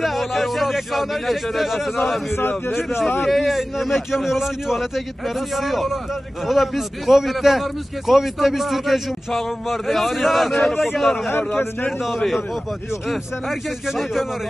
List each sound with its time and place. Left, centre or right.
0.0 s a man's voice: centre
2.3 s a man's voice: left
3.2 s a man's voice: centre
11.2 s a man's voice: left
12.1 s a man's voice: centre